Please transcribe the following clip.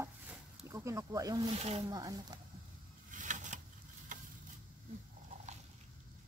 Hindi ko kinukuha yung lymphoma. Ano ka.